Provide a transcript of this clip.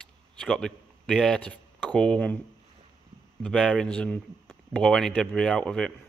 It's got the air to cool the bearings and blow any debris out of it.